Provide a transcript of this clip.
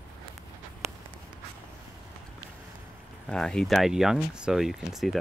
He died young, so you can see that.